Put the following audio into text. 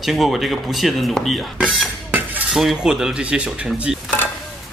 经过我这个不懈的努力啊，终于获得了这些小成绩。